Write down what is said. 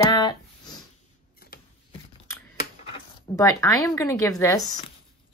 That. But I am going to give this